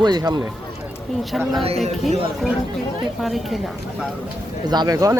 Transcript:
ওই সামনে। ইনশাল্লাহ দেখি গরু কিনতে পারি কিনা। যাবে কোন?